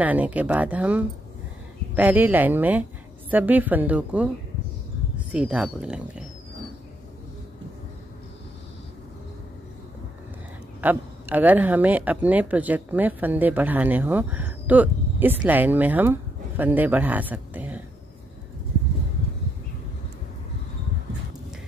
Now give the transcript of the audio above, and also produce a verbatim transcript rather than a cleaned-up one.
बनाने के बाद हम पहली लाइन में सभी फंदों को सीधा बुन लेंगे। अब अगर हमें अपने प्रोजेक्ट में फंदे बढ़ाने हो तो इस लाइन में हम फंदे बढ़ा सकते हैं।